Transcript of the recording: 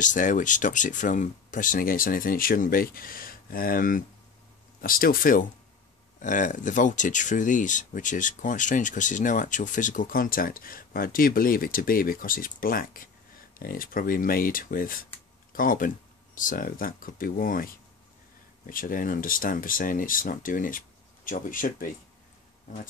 There, which stops it from pressing against anything it shouldn't be. I still feel the voltage through these, which is quite strange because there's no actual physical contact, but I do believe it to be because it's black and it's probably made with carbon, so that could be why, which I don't understand for saying it's not doing its job it should be. Right.